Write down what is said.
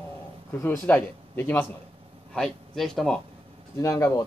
工夫次第でできますので、はい、ぜひとも次男画房。